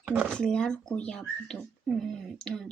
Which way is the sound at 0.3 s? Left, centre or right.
Centre.